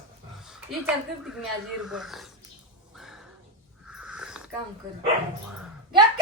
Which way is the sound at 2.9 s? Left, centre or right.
Centre.